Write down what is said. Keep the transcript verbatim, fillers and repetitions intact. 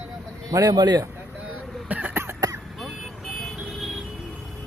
મળીએ મળીએ.